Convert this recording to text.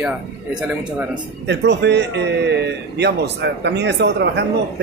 Echarle muchas ganas. El profe, digamos, también ha estado trabajando.